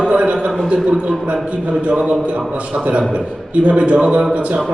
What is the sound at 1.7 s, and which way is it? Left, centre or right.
Speech, right.